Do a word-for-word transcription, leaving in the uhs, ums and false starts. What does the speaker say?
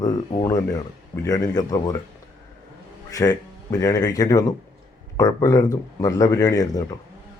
ഊണ് തന്നെയാണ്. ബിരിയാണി എനിക്കത്ര പോരാ. പക്ഷേ ബിരിയാണി കഴിക്കേണ്ടി വന്നു. കുഴപ്പമില്ലായിരുന്നു, നല്ല ബിരിയാണിയായിരുന്നു കേട്ടോ.